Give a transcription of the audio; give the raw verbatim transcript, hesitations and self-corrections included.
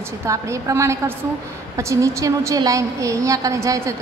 છે, તો આપણે એ પ્રમાણે કરશું. પછી નીચેનું જે લાઈન એ અહીંયા કને જાય છે. તો.